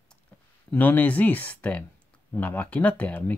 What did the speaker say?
Non esiste una macchina termica.